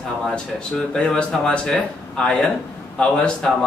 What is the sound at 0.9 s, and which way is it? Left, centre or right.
A man's voice, centre.